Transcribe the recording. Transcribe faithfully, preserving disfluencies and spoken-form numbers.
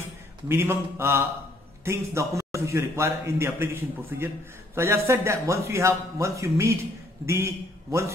Minimum uh, things, documents which you require in the application procedure. So as I have said that once you have, once you meet the, once